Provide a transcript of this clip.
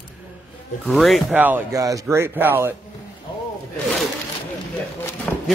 Great pallet, guys. Great pallet.